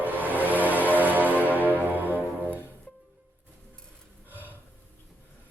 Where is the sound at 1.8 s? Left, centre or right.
Right.